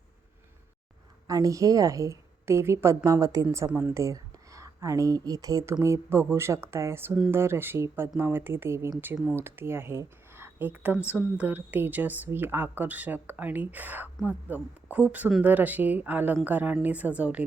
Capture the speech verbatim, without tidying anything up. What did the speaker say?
आणि हे आहे देवी पद्मावतींचं मंदिर. आणि इथे तुम्ही बघू शकताय, सुंदर अशी पद्मावती देवींची मूर्ती आहे. एकदम सुंदर, तेजस्वी, आकर्षक आणि खूप सुंदर अशी अलंकारांनी सजवलेली.